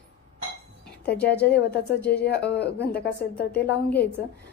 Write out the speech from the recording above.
तर ज्या ज्या देवताचं जे जे गंधक असेल तर ते लावून घ्यायचं.